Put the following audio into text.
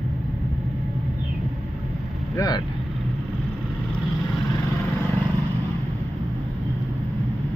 Good.